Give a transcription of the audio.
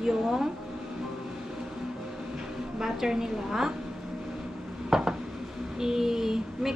Yung butter nila. I-mix.